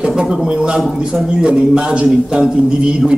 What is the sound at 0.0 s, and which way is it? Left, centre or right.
A man's voice, centre.